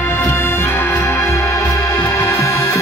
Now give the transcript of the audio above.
(no speech)